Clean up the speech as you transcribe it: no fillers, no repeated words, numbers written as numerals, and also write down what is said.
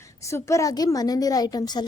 ಸೂಪರಾಗಿ ಮನೇಲಿರೋ ಐಟಮ್ಸಲ್ಲಿ.